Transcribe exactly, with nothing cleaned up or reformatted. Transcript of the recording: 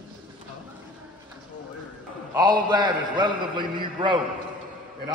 All of that is relatively new growth. And